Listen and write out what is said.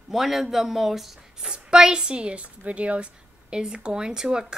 One of the most spiciest videos is going to occur.